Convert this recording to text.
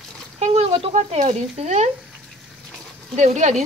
헹구는 거 똑같아요, 린스는. 근데 우리가